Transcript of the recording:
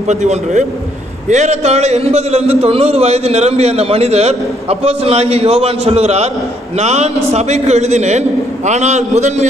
31. ஏறத்தாழ 80-லிருந்து 90 வயது நிரம்பிய அந்த மனிதர் அப்போஸ்தலனாகிய யோவான் சொல்லுகிறார், நான் சபைக்கு எழுதினேன், ஆனால் முதன்மையாக.